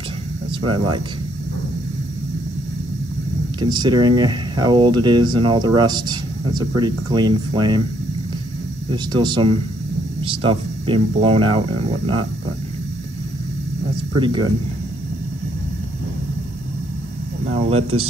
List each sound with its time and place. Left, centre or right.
0.5 s speech: centre
3.5 s speech: centre
8.9 s speech: centre
14.2 s speech: centre
17.5 s speech: right